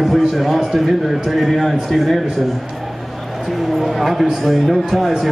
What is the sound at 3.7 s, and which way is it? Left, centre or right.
Speech, centre.